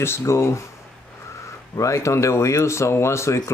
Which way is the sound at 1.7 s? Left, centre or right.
Left.